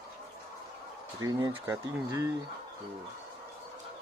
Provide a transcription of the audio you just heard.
Jadi ini juga tinggi tuh.